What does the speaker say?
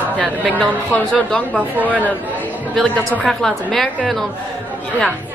Ja, daar ben ik dan gewoon zo dankbaar voor. En dan wil ik dat zo graag laten merken. En dan, ja.